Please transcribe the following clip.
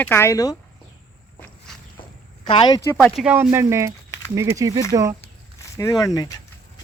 కాయలు. కాయ వచ్చి పచ్చిగా ఉందండి, మీకు చూపిద్దాం. ఇదిగోండి.